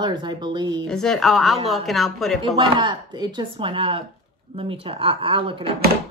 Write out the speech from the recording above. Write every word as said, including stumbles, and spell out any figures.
I believe. Is it? Oh, I'll Yeah. look and I'll put it below. It went up. It just went up. Let me tell. I, I'll look it up.